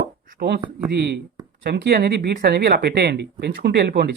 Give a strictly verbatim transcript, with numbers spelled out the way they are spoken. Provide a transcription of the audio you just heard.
Stones, ఇది చమ్కీ అనేది beads అనేవి ఇలా పెట్టేయండి, పెంచుకుంటూ వెళ్ళిపోండి.